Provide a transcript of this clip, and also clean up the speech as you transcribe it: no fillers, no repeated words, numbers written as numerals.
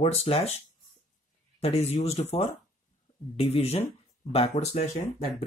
Slash, that is used for division, backward slash n, that